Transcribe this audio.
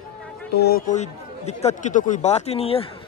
तो कोई दिक्कत की तो कोई बात ही नहीं है।